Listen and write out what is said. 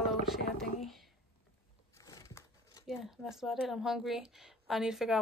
Little chair thingy. Yeah, that's about it. I'm hungry. I need to figure out.